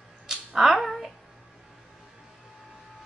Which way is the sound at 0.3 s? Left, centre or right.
Centre.